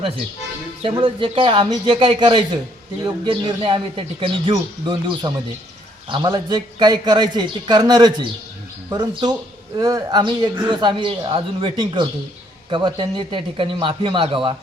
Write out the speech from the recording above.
नसेल. त्यामुळे जे काय आम्ही जे काय करायचं ते योग्य निर्णय आम्ही त्या ठिकाणी घेऊ 2 दिवसामध्ये. आम्हाला जे काही करायचे ते करणारच आहे, परंतु आम्ही एक दिवस आम्ही अजून वेटिंग करतोय का बा त्यांनी त्या ठिकाणी माफी मागावा.